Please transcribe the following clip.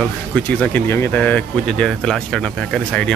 کچھ چیزاں گھندیاں وی تے کچھ اجے تلاش کرنا پیا، کہڑی سائیڈ۔